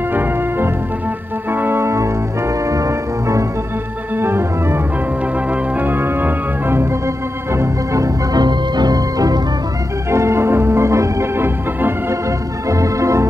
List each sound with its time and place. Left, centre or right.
0.1 s organ: right
1.5 s music: right
4.2 s music: right
5.5 s organ: right
8.3 s organ: right
10.1 s organ: right
12.6 s organ: right